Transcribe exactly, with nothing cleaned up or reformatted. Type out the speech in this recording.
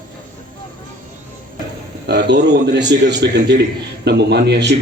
ಆ, ಗೌರವ ವಂದನೆ ಸ್ವೀಕರಿಸಬೇಕಂತೇಳಿ ನಮ್ಮ ಮಾನ್ಯ ಶ್ರೀ.